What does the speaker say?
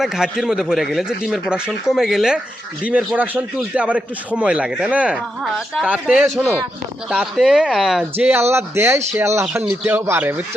ঘাটতির মধ্যে পড়ে গেলে, যে ডিমের প্রোডাকশন কমে গেলে ডিমের প্রোডাকশন তুলতে আবার একটু সময় লাগে, তাই না? তাতে শোনো, তাতে যে আল্লাহ দেয় সে আল্লাহ আবার নিতেও পারে, বুঝছো?